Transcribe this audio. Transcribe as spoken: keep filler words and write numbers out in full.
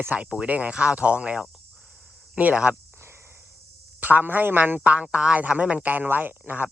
ใส่ปุ๋ยได้ไงข้าวท้องแล้ว นี่แหละครับ ทำให้มันปางตายทำให้มันแกนไว้นะครับ